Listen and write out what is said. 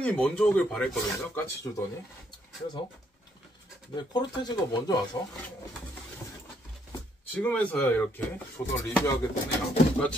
먼저 오길 바랬거든요, 까치 조던이. 그래서 네, 코르테즈가 먼저 와서 지금에서야 이렇게 조던 리뷰하게 되네요. 까치.